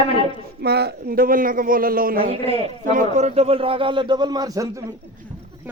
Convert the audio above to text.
Double नका बोलायला लावू ना. इकडे. तुम्हाला परत डबल राग आला, डबल मारशाल तुम्ही.